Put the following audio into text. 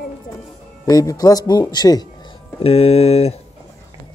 Baby Plus bu şey.